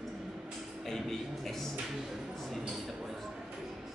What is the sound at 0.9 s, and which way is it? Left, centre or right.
Speech, centre.